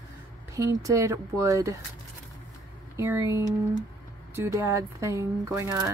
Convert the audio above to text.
Painted wood earring doodad thing going on.